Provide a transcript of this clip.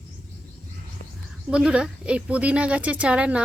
বন্ধুরা, এই পুদিনা গাছের চারা না